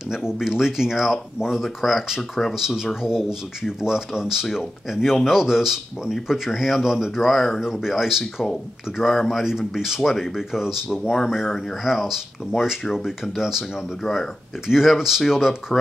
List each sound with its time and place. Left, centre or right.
0.1 s speech: centre
14.0 s speech: centre
14.7 s speech: centre